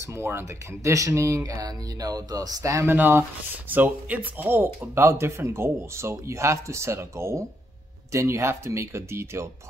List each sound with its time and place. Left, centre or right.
0.0 s speech: right
0.9 s speech: right
1.5 s speech: right
2.9 s speech: right
4.6 s speech: right